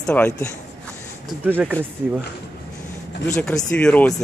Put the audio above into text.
Вставайте. Тут дуже красиво. Дуже красиві рози.